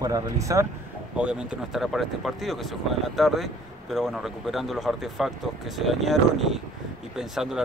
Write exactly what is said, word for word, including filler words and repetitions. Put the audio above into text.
Para realizar, obviamente no estará para este partido que se juega en la tarde, pero bueno, recuperando los artefactos que se dañaron y, y pensando la